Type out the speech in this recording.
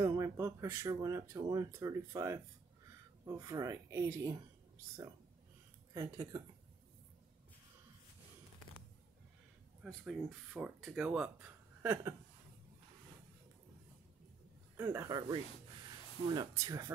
So my blood pressure went up to 135 over 80. So I take it. I was waiting for it to go up. And the heart rate went up too. I